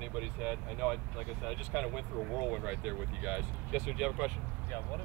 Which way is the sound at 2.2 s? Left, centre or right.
Centre.